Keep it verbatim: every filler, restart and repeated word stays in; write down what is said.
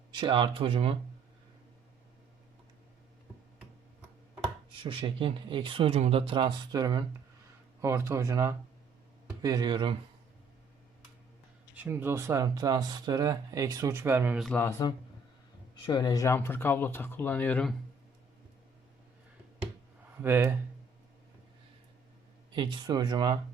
Şey artı ucumu şu şekil. Eksi ucumu da transistörümün orta ucuna veriyorum. Şimdi dostlarım, transistöre eksi uç vermemiz lazım. Şöyle jumper kablo kullanıyorum. Ve eksi ucuma.